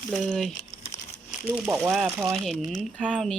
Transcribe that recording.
เลย ลูกบอกว่าพอเห็นข้าวนี้